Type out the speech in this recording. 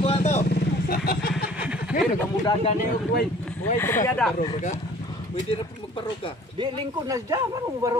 Kuha to. Pero kamudagan ni way way kriyada. Paro ka? Pwede na po magparo ka. Di lingkod na siya, manong baro.